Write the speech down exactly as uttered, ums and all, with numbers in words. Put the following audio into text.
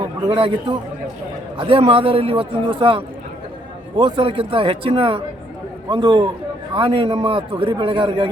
ಬಿಡುಗಡೆ ಆಗಿತ್ತು. ಅದೇ ಮಾದರಿಯಲ್ಲಿ ಇವತ್ತಿನ ದಿವಸ ಹೋದ ಸಲಕ್ಕಿಂತ ಹೆಚ್ಚಿನ ಒಂದು ಹಾನಿ ನಮ್ಮ ತೊಗರಿ ಬೆಳೆಗಾರರಿಗೆ.